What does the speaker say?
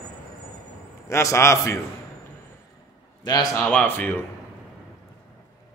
That's how I feel. That's how I feel.